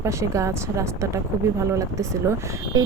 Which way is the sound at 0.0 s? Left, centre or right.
Right.